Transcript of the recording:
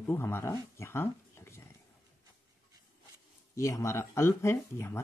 हमारा यहाँ लग जाएगा। ये हमारा अल्प है, ये हमारा।